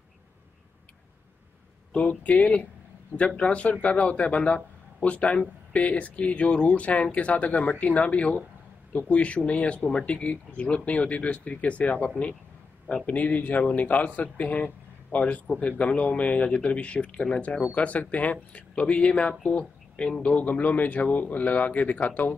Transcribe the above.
तो केल जब ट्रांसफ़र कर रहा होता है बंदा, उस टाइम पे इसकी जो रूट्स हैं इनके साथ अगर मिट्टी ना भी हो तो कोई इशू नहीं है, इसको मिट्टी की ज़रूरत नहीं होती। तो इस तरीके से आप अपनी पनीरी जो है वो निकाल सकते हैं और इसको फिर गमलों में या जिधर भी शिफ्ट करना चाहे वो कर सकते हैं। तो अभी ये मैं आपको इन दो गमलों में जो है वो लगा के दिखाता हूँ।